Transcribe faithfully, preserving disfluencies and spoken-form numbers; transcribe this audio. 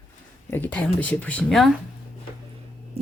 여기 다용도실 보시면.